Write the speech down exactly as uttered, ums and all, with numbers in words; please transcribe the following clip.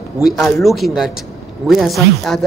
We are looking at where some other.